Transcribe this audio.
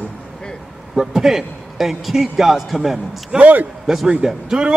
Repent and keep God's commandments. Right. Let's read that.